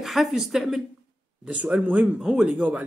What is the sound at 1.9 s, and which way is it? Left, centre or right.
Speech, right.